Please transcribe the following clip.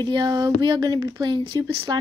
Video. We are going to be playing Super Slime.